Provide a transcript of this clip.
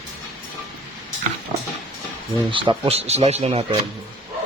Yes, tapos slice lang natin.